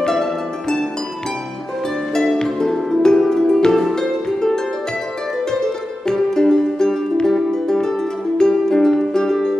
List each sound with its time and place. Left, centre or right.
0.0 s harp: centre
2.3 s music: centre
5.5 s music: centre